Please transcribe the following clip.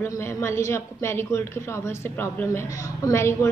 है, मान लीजिए आपको मैरीगोल्ड के फ्लावर्स से प्रॉब्लम है और मैरीगोल्ड।